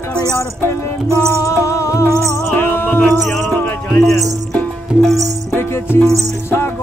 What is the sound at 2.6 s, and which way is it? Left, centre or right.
Music, left.